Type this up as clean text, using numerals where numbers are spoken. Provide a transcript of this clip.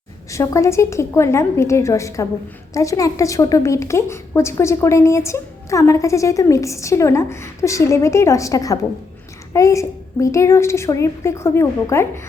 সকালে যে ঠিক করলাম বিটের রস খাবো, তাই জন্য একটা ছোটো বিটকে কুচি কুচি করে নিয়েছি। তো আমার কাছে যেহেতু মিক্সি ছিল না, তো শিলে বেটেই রসটা খাবো। আর এই বিটের রসটা শরীরের পক্ষে খুবই উপকার।